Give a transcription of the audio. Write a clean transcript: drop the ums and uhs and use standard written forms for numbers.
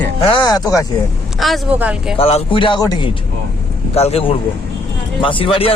হ্যাঁ, এত কাছে। আসবো কালকে। কাল 20 টাকা করে টিকিট। কালকে ঘুরবো মাসির বাড়ি। আর।